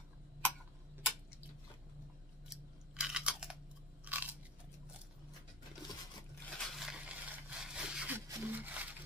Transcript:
(no speech)